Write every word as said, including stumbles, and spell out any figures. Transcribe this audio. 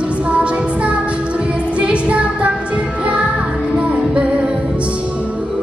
Z marzeń znam, który jest gdzieś tam, tam gdzie pragnę być.